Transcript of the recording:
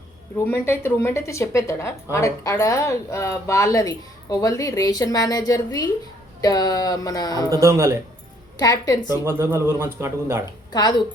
Roommate అయితే చెప్పేస్తాడా? ఆడ వాళ్ళది ఎవరిది, రేషన్ మేనేజర్ది, మన అంత దొంగలే. క్యాప్టెన్సీ. దొంగలు దొంగలు ఊరు మంచుకున్నట్టుకుంది ఆడ. కాదు.